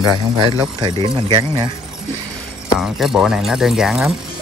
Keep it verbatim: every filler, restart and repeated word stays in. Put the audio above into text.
Rồi không phải lúc thời điểm mình gắn nữa. Còn cái bộ này nó đơn giản lắm.